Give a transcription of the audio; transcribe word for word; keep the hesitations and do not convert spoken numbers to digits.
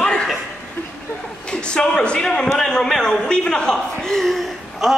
Him. So Rosita, Ramona, and Romero leave in a huff.